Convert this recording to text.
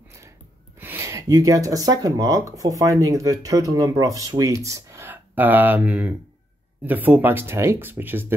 You get a second mark for finding the total number of sweets the Fullbags takes, which is